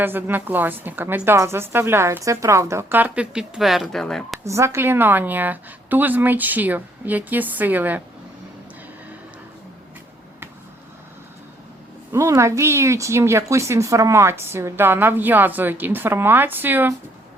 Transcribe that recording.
З однокласниками. Да, заставляють, це правда. Карти підтвердили. Заклинання, туз мечів, які сили. Ну, навіюють їм якусь інформацію, да, нав'язують інформацію.